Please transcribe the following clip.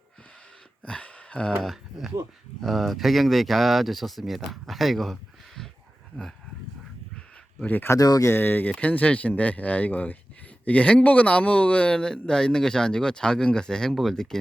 배경도 이렇게 아주 좋습니다. 아이고, 우리 가족의 이게 펜션인데, 아이고, 이게 행복은 아무거나 있는 것이 아니고 작은 것에 행복을 느끼는.